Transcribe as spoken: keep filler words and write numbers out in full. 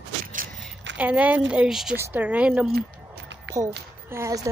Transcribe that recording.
And then there's just the random pole that has the